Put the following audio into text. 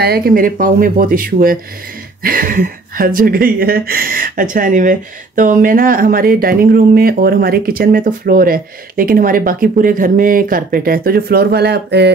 आया कि मेरे पाँव में बहुत इशू है, हर जगह ही है। अच्छा एनीवे, तो मैं ना हमारे डाइनिंग रूम में और हमारे किचन में तो फ्लोर है, लेकिन हमारे बाकी पूरे घर में कारपेट है। तो जो फ्लोर वाला